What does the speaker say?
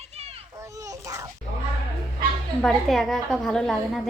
বাড়িতে একা একা ভালো লাগে না।